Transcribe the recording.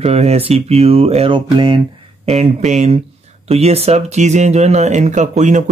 है, CPU, aeroplane and pen. तो ये सब चीज़ें जो है ना, इनका कोई ना कोई।